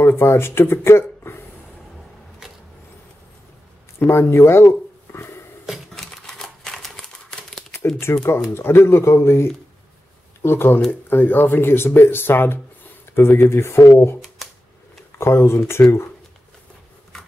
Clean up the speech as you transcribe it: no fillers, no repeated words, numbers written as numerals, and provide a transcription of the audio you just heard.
Qualified certificate, manual, and two cottons. I did look on it, and I think it's a bit sad that they give you 4 coils and 2.